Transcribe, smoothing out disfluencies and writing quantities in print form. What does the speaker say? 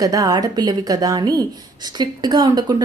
కదా, ఆడపిల్లవి కదా అని స్ట్రిక్ట్గా ఉండకుండా.